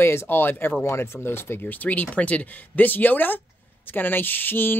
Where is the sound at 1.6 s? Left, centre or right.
Left.